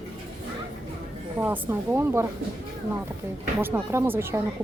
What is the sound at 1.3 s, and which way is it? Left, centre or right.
Speech, centre.